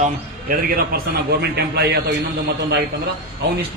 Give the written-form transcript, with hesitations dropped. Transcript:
ಅವ್ನು ಎದುರಿಗಿರೋ person government employee ಅಥವಾ ಇನ್ನೊಂದು ಮತ್ತೊಂದು ಆಗಿತ್ತಂದ್ರೆ ಅವ್ನು ಇಷ್ಟು.